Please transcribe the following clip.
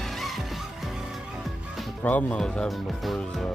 The problem I was having before is